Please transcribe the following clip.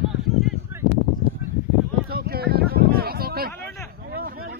That's okay, that's okay. That's okay.